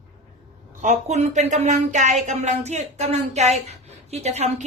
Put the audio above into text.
ขอบคุณเป็นกำลังใจกำลังใจที่จะทำคลิป